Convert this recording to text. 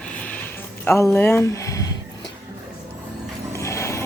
Але.